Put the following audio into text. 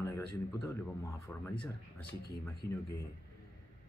Una declaración de imputado, le vamos a formalizar. Así que imagino que